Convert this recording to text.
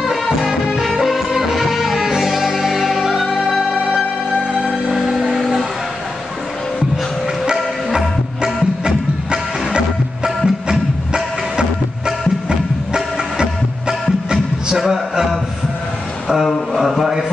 Siapa Pak Evo?